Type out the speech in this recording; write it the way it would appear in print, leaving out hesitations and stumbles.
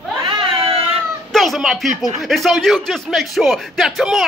Those are my people. And so you just make sure that tomorrow.